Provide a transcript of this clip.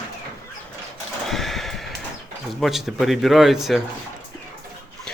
Ось бачите, перебираються.